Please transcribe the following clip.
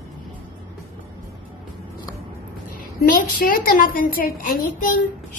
Make sure to not insert anything.